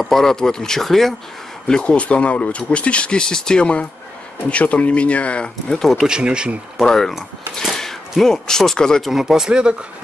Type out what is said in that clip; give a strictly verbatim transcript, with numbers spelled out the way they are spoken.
Аппарат в этом чехле легко устанавливать в акустические системы, ничего там не меняя. Это вот очень-очень правильно. Ну, что сказать вам напоследок.